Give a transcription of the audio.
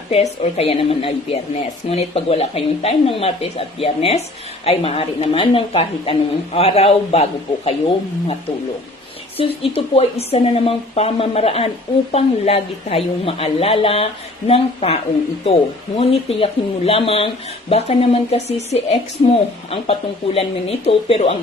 Martes or kaya naman ay Biyernes. Ngunit pag wala kayong time ng Martes at Biyernes, ay maaari naman ng kahit anong araw bago po kayo matulog. So ito po ay isa na namang pamamaraan upang lagi tayong maalala ng taong ito. Ngunit tiyakin mo lamang, baka naman kasi si ex mo ang patungkulan mo nito pero ang